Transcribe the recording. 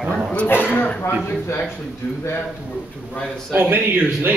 Wasn't there a project to actually do that, to write a second? Oh, many years later.